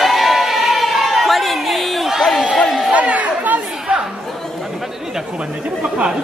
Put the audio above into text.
Colini.